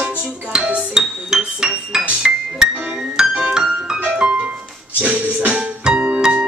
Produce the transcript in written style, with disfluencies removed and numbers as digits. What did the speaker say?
What you got to say for yourself now? Check this out.